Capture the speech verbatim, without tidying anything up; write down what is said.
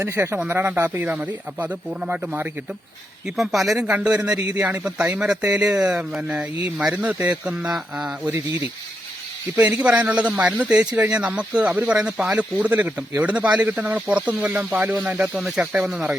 അതിനുശേഷം ഒന്നരാടം ടാപ്പ് ചെയ്താൽ മതി. അപ്പോൾ അത് പൂർണ്ണമായിട്ട് മാറിക്കിട്ടും. ഇപ്പം പലരും കണ്ടുവരുന്ന രീതിയാണ് ഇപ്പം തൈമരത്തേൽ പിന്നെ ഈ മരുന്ന് തേക്കുന്ന ആ, ഒരു രീതി. ഇപ്പം എനിക്ക് പറയാനുള്ളത്, മരുന്ന് തേച്ച് കഴിഞ്ഞാൽ നമുക്ക് അവർ പറയുന്ന പാല് കൂടുതൽ കിട്ടും. എവിടുന്ന് പാല് കിട്ടും? നമ്മൾ പുറത്തുനിന്ന് വല്ലതും പാല് വന്ന് അതിന്റെ അകത്ത് വന്ന് ചിരട്ട വന്ന് നിറയും.